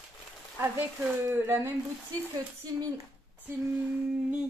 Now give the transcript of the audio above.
Avec la même boutique, Timmy.